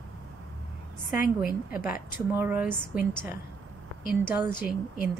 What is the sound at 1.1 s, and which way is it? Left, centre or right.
Speech, left.